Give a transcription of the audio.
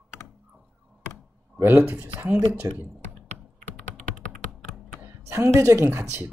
relative죠. 상대적인. 상대적인 가치.